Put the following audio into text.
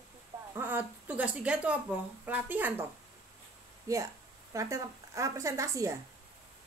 Oh, tugas tiga itu apa? Pelatihan toh? Ya, pelatihan, presentasi ya?